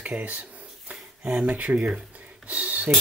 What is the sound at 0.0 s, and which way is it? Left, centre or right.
Speech, right.